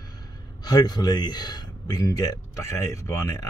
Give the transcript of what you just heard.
Hopefully we can get back at it for Barnet.